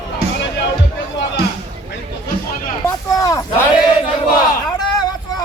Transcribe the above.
मला जे आवडेल तेच वागा आणि तसंच वागा. वाचवा, झाडे वाचवा.